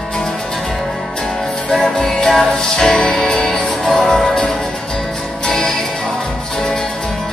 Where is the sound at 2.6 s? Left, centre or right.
Centre.